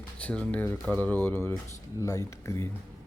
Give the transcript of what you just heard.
നേച്ചറിന്റെ ഒരു കളർ പോലും ഒരു ലൈറ്റ് ഗ്രീൻ.